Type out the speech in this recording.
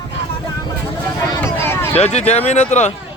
ചേച്ചി, ചേമീൻ എത്ര?